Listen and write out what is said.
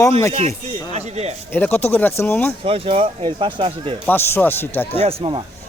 কম নাকি? এটা কত করে রাখছেন মামা? 600, 580 টাকা। 580 টাকা। ইয়েস মামা।